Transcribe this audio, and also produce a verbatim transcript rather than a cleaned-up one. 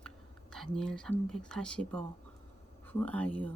다니엘 삼백사십오. Who are you?